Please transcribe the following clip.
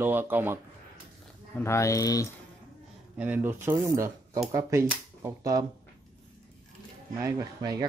Lua câu mực. Hôm nay anh em đua suối cũng được, câu cá phi, câu tôm. Này rất.